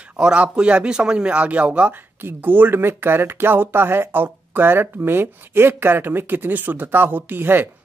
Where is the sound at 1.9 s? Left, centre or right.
Right.